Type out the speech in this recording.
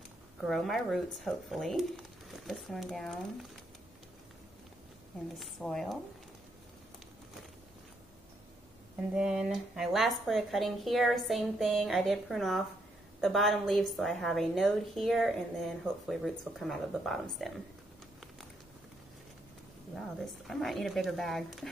Grow my roots, hopefully. Put this one down in the soil. And then my last Hoya cutting here, same thing. I did prune off the bottom leaf, so I have a node here, and then hopefully roots will come out of the bottom stem. Wow, this, I might need a bigger bag.